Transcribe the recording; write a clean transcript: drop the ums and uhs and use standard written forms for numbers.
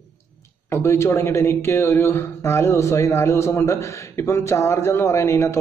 ഉപയോഗിച്ച് തുടങ്ങിയിട്ട് എനിക്ക് ഒരു 4 ദിവസമായി. 4 ദിവസം കൊണ്ട് ഇപ്പം ചാർജ് എന്ന് പറയാൻ ഇതിനകത്ത്.